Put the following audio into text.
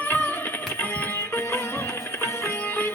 (no speech)